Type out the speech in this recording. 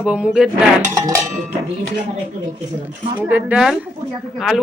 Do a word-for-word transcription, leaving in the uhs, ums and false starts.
মুগের ডাল, মুগের ডাল, আলু।